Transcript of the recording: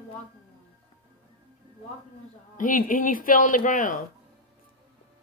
Walking was. Walking was hard. He fell on the ground.